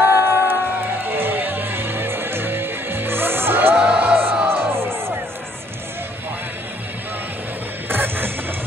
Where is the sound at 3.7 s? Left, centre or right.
Right.